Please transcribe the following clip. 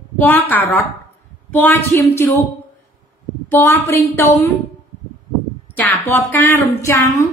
ពណ៌ការ៉ុត ពណ៌ឈាមជ្រូក ពណ៌ព្រីងទុំ ចា ពណ៌ផ្ការំចាំង។